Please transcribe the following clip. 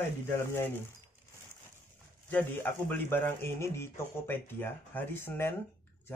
Di dalamnya ini. Jadi aku beli barang ini di Tokopedia hari Senin.